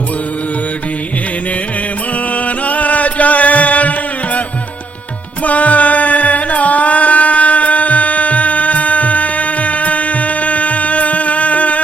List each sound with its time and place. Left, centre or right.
2.3 s music: left